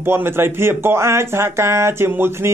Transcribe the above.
ព័ន្ធមេត្រីភាពក៏អាចសហការជាមួយគ្នា។